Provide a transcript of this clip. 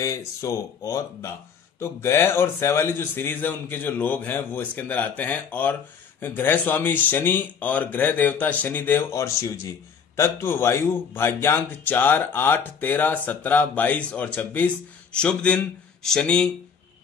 सो और दा। तो गय और स वाली जो सीरीज है उनके जो लोग हैं वो इसके अंदर आते हैं। और ग्रह स्वामी शनि और ग्रह देवता शनिदेव और शिवजी। तत्व वायु, भाग्यांक 4, 8, 13, 17, 22 और 26। शुभ दिन शनि।